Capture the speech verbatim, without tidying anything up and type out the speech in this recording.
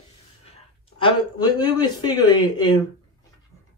I we, we was figuring if.